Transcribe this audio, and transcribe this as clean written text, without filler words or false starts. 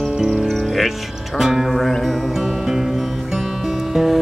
As she turned around.